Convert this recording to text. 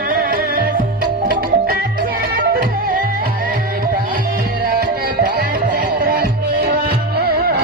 (no speech)